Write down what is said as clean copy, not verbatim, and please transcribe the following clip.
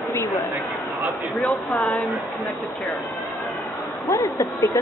Three words. Real-time connected care. What is the biggest